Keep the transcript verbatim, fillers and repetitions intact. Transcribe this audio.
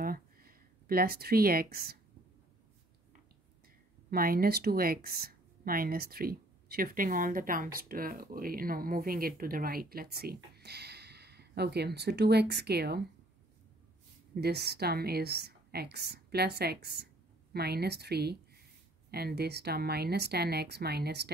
Plus three x minus two x minus three, shifting all the terms to, uh, you know, moving it to the right. Let's see. Okay, so two x square, this term is x plus x minus three, and this term minus ten x minus ten.